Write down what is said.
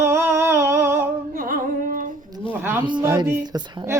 মুহাম্মাদি।